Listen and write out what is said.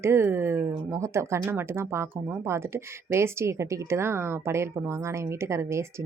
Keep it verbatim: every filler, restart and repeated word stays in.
முகத்தை கண்ணை மட்டும் தான் பார்க்கணும். பார்த்துட்டு வேஷ்டியை கட்டிக்கிட்டு தான் படையல் பண்ணுவாங்க. ஆனால் என் வீட்டுக்காரர் வேஷ்டி.